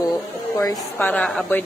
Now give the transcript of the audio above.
Of course, para avoid.